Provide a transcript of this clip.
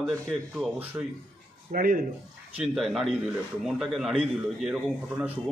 আমাদেরকে একটু অবশ্যই নাড়িয়ে দিল, চিন্তায় নাড়িয়ে দিল, একটু মনটাকে নাড়িয়ে দিল যে এরকম ঘটনা শুভ।